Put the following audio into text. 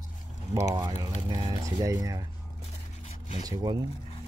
Bò lên sợi dây nha. Mình sẽ quấn.